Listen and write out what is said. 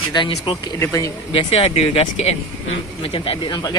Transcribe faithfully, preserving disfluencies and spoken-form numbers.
Dia tanya sprocket, dia panggil, biasa ada gasket kan. Hmm. Macam tak ada nampak.